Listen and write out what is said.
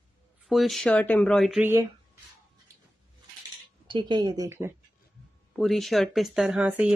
Full shirt embroidery है, ठीक है। ये देख लें, पूरी शर्ट पे इस तरह से ये।